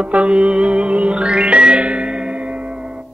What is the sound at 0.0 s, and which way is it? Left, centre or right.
Music, right.